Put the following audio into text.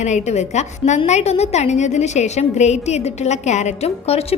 ആയിട്ട് വെക്കുക. നന്നായിട്ടൊന്ന് തണിഞ്ഞതിന് ശേഷം ഗ്രേറ്റ് ചെയ്തിട്ടുള്ള ക്യാരറ്റും കുറച്ച്